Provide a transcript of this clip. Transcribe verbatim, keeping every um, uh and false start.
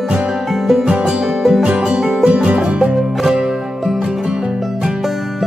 (no speech)